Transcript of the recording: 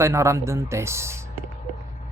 Tayo ng random test.